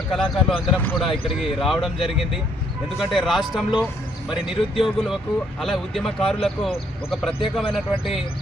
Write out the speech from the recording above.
కళాకారులు అందరం కూడా ఇక్కడికి రావడం జరిగింది. ఎందుకంటే రాష్ట్రంలో మరి నిరుద్యోగులకు అలా ఉద్యమకారులకు ఒక ప్రత్యేకమైనటువంటి